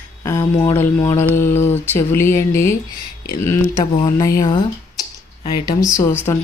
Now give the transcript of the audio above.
Model model చెవులు అండి, ఎంత బాగున్నాయో ఐటమ్స్ చూస్తుంటే.